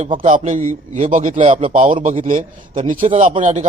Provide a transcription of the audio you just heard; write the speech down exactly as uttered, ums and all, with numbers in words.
फक्त आपले हे बघितलंय, आपलं पॉवर बघितले, तर निश्चितच आपण या ठिकाणी.